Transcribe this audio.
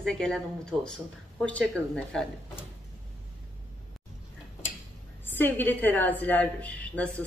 Size gelen umut olsun. Hoşçakalın efendim. Sevgili teraziler, nasılsınız?